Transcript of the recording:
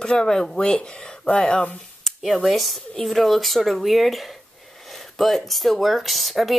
Put on my waist, even though it looks sort of weird, but it still works. I mean,